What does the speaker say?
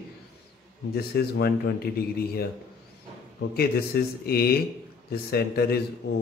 This is 120 degree here. Okay, this is A, this center is O.